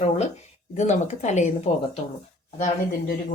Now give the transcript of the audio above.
ഇത് നമുക്ക് തലേന്ന് പോകത്തുള്ളൂ. അതാണ് ഇതിന്റെ ഒരു.